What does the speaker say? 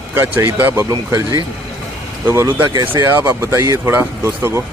का चहीता बबलू मुखर्जी। तो बबलू दा कैसे हैं आप बताइए थोड़ा दोस्तों को।